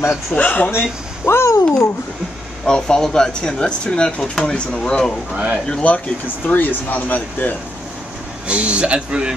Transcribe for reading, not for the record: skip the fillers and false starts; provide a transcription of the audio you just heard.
Natural 20. Whoa! Oh, followed by a 10. That's two natural 20s in a row. Right. You're lucky, because 3 is an automatic death. That's pretty.